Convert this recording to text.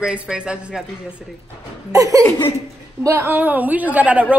Race face. I just got these yesterday. But we just got out of